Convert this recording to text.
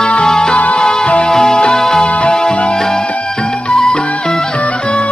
(no speech)